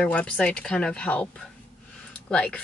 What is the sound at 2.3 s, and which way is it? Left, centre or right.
Speech, left.